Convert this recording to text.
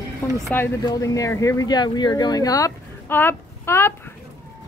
On the side of the building there. Here we go. We are going up, up, up.